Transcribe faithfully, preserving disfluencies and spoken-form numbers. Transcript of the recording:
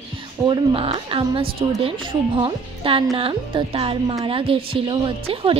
ওর মা আমার স্টুডেন্ট শুভম তার নাম, তো তার মারা গেছিলো হচ্ছে হরি।